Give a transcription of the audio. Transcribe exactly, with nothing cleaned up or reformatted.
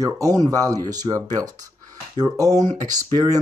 Your own values you have built, your own experience.